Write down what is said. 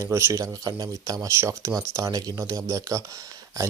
ශ්‍රී ලංකා කණ්ඩායම ඉතාමත් ශක්තිමත් ස්ථානයක ඉන්නවා. ඉතින් අපි දැක්කා.